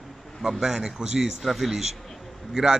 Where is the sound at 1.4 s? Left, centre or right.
Centre.